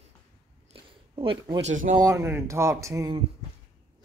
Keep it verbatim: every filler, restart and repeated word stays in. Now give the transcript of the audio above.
Which, which is no longer the top team.